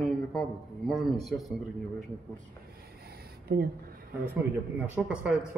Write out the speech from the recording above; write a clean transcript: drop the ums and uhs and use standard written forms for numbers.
Не докладывают. Может, Министерство внутренних дел, я же не в курсе. Понятно. Смотрите, что касается.